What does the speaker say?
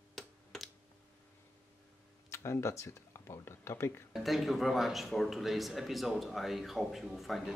And that's it about that topic. Thank you very much for today's episode. I hope you find it